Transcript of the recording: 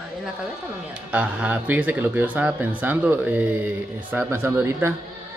En la cabeza no me da. Ajá, fíjese que lo que yo estaba pensando ahorita.